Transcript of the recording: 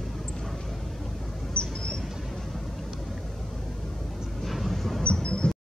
(no speech)